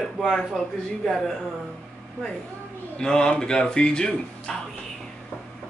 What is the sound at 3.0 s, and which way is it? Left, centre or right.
Speech, centre.